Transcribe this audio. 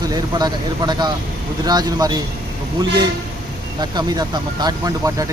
ఏర్పడక ముదిరాజులు మరి మూలిగే నక్క మీద తమ తాటిపండు పడ్డట్టు.